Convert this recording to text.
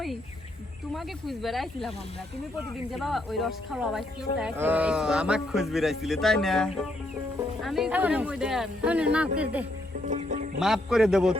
তোমাকে খুঁজ বেড়াইছিলাম আমরা, তুমি প্রতিদিন যাবা ওই রস খাওয়া, আজকেও তাই। আমাক খোঁজ বেড়াইছিলে তাই না? আমি কইলাম ওইটা। মাফ করে দে। মাফ করে দেবো।